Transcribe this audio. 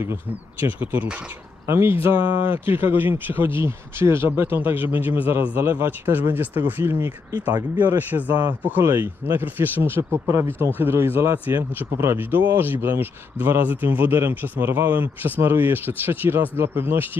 Ciężko to ruszyć. A mi za kilka godzin przyjeżdża beton, także będziemy zaraz zalewać. Też będzie z tego filmik. I tak, biorę się za po kolei. Najpierw jeszcze muszę poprawić tą hydroizolację, znaczy poprawić, dołożyć, bo tam już dwa razy tym woderem przesmarowałem. Przesmaruję jeszcze trzeci raz dla pewności.